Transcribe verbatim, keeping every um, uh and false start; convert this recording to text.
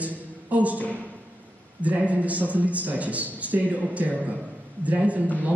Oosten. Drijvende satellietstadjes, steden op terpen, drijvende.